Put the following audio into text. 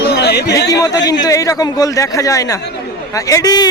রীতিমতো কিন্তু এইরকম গোল দেখা যায় না। এডি।